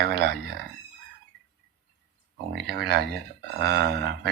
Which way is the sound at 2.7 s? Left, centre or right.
Right.